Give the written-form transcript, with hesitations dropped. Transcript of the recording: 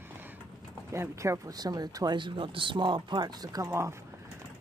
You gotta be careful with some of the toys. We've got the small parts to come off.